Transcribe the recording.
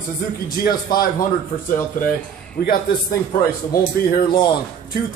Suzuki GS500 for sale today. We got this thing priced. It won't be here long.